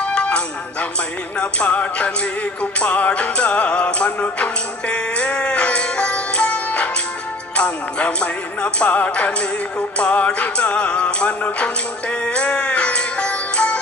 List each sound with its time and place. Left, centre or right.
0.0 s music: left